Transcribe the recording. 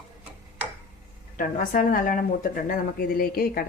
മസാല നല്ലോണം മൂത്തിട്ടുണ്ട്. നമുക്കിതിലേക്ക് ഈ കടല